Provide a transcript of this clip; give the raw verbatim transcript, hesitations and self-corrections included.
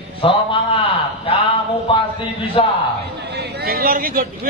Semangat, kamu pasti bisa. Sing keluar iki.